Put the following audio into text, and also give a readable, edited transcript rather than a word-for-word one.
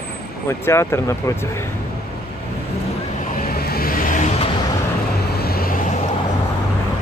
Вот театр напротив.